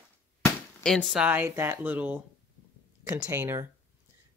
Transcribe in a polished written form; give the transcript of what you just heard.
Inside that little container.